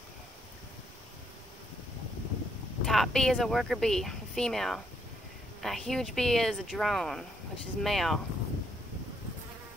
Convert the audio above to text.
Top bee is a worker bee, female. A huge bee is a drone, which is male.